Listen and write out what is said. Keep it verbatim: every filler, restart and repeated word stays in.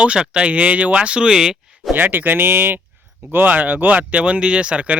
पाहू शकता, हे जे वासरू आहे या ठिकाणी गो गो हत्याबंदी जे सरकार.